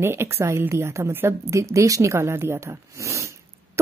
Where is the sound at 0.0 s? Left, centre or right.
Right.